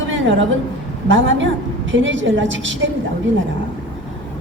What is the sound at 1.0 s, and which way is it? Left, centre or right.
A woman's voice, right.